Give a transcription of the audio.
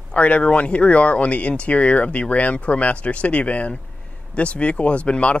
Alright everyone, here we are on the interior of the Ram ProMaster City van. This vehicle has been modified.